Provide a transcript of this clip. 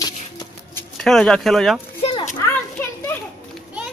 खेलो जाओ, खेलो जाओ। चलो आओ खेलते हैं।